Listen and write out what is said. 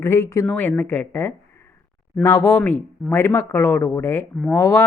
അനുഗ്രഹിക്കുന്നു എന്ന് കേട്ട് നവോമി മരുമക്കളോടുകൂടെ.